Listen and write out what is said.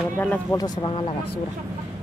Verdad las bolsas se van a la basura.